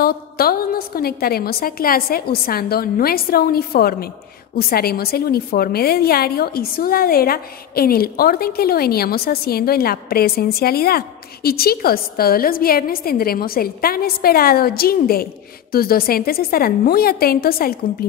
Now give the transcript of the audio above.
Todos nos conectaremos a clase usando nuestro uniforme. Usaremos el uniforme de diario y sudadera en el orden que lo veníamos haciendo en la presencialidad. Y chicos, todos los viernes tendremos el tan esperado Gym Day. Tus docentes estarán muy atentos al cumplimiento.